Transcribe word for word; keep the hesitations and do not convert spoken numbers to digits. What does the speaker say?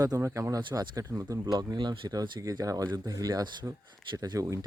তোমরা কেমন আছো? আজকে একটা নতুন ব্লগ নিলাম, সেটা হচ্ছে গিয়ে যারা অযোধ্যা হিলে আসছো, সেটা হচ্ছে উইন্টার।